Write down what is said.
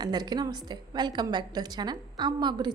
అందరికీ నమస్తే. Welcome back to channel అమ్మ.